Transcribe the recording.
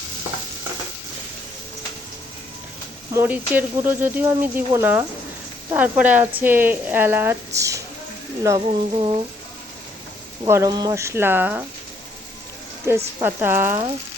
মরিচের গুঁড়ো যদিও আমি দিব না। তারপরে আছে এলাচ, লবঙ্গ, গরম মশলা, তেজপাতা।